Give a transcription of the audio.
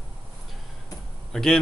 Again,